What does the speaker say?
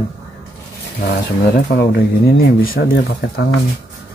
Nah, sebenarnya kalau udah gini nih bisa dia pakai tangan.